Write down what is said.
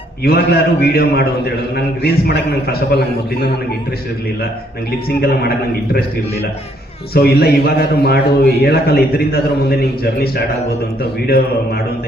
ಇವಾಗ್ಲಾದ್ರು video ಮಾಡು ಅಂತ ಹೇಳಿದ್ರು. ನಂಗೆ ರೀಲ್ಸ್ ಮಾಡಕ್ಕೆ ನಂಗೆ first of all ನಂಗೆ ಮೊದಲಿಂದ ನನಗೆ ಇಂಟ್ರೆಸ್ಟ್ ಇರಲಿಲ್ಲ. ನಂಗೆ ಲಿಪ್ಸಿಂಗ್ ಎಲ್ಲ ಮಾಡಕ್ಕೆ ನಂಗೆ ಇಂಟ್ರೆಸ್ಟ್ ಇರಲಿಲ್ಲ. ಸೊ ಇಲ್ಲ, ಇವಾಗಾದ್ರೂ ಮಾಡು, ಹೇಳಕ್ಕಲ್ಲ, ಇದರಿಂದ ಆದ್ರೂ ಮುಂದೆ ನಿಂಗೆ ಜರ್ನಿ ಸ್ಟಾರ್ಟ್ ಆಗ್ಬೋದು ಅಂತ ವೀಡಿಯೋ ಮಾಡು ಅಂತ.